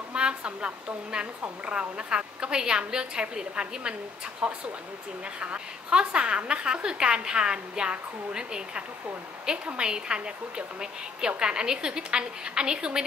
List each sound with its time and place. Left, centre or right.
0.1 s a woman's voice: right